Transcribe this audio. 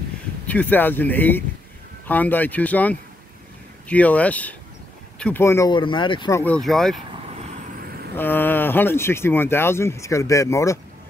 2008 Hyundai Tucson GLS 2.0 automatic, front wheel drive, 161,000. It's got a bad motor.